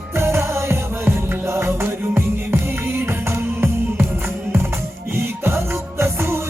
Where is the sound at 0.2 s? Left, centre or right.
Right.